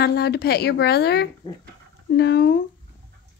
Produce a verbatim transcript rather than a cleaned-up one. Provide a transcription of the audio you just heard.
Not allowed to pet your brother? No.